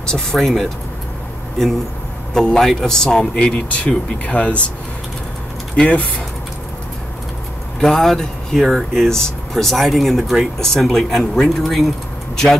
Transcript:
To frame it in the light of Psalm 82, because if God here is presiding in the great assembly and rendering judgment.